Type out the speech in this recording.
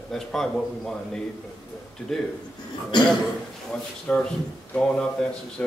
That's probably what we want to need to do. However, once it starts going up that succession